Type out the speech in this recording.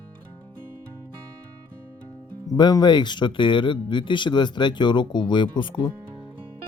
BMW X4 2023 року випуску.